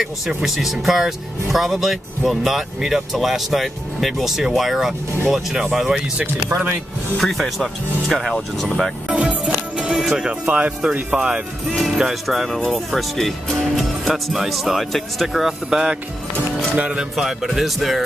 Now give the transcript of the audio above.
We'll see if we see some cars. Probably will not meet up to last night. Maybe we'll see a Huayra. We'll let you know. By the way, E60 in front of me, pre-facelift. It's got halogens on the back. Looks like a 535. Guy's driving a little frisky. That's nice though. I take the sticker off the back. It's not an M5, but it is there.